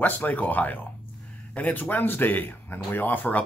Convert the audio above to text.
Westlake, Ohio. And it's Wednesday, and we offer up